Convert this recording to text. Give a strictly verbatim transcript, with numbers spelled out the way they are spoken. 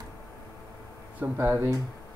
Some padding.